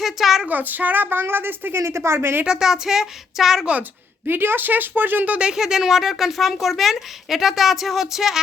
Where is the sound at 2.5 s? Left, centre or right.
Centre.